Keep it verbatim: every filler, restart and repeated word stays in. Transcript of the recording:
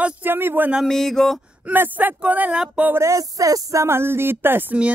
Mi buen amigo, me sacó de la pobreza, esa maldita es mi.